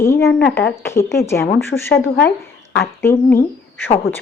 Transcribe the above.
এই রান্নাটা খেতে যেমন সুস্বাদু হয় আর তেমনি সহজ।